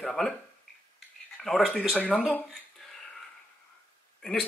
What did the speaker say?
¿Vale? Ahora estoy desayunando. En